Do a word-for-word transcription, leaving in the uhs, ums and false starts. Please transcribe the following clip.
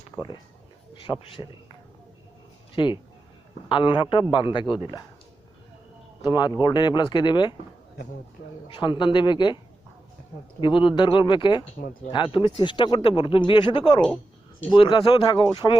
করে, সব শিরক। ঠিক আল্লাহর হকটা বান্দাকেও দিলা। তোমার golden A plus কে দেবে? সন্তান দেবে কে? বিপদ উদ্ধার করবে কে? হ্যাঁ, তুমি চেষ্টা করতে পারো, তুমি বিয়ে সাথে করো, বউয়ের কাছেও থাকো, সম।